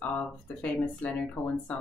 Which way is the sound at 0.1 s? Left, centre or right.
Centre.